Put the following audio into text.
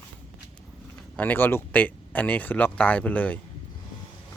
อันนี้ก็ลูกเตะ อันนี้คือล็อกตายไปเลย